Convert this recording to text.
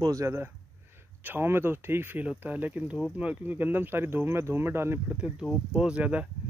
बहुत ज़्यादा है। छाँव में तो ठीक फील होता है, लेकिन धूप में, क्योंकि गंदम सारी धूप में डालनी पड़ती है, धूप बहुत ज़्यादा है।